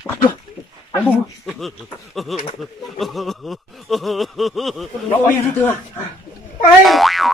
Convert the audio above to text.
Yog leej twg?